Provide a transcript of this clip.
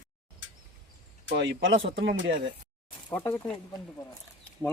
இப்போல்லாம் சுத்தமாக முடியாது. கொட்டை கொட்டை இது பண்ணிட்டு போகிறோம்.